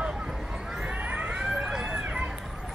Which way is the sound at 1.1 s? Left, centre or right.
Right.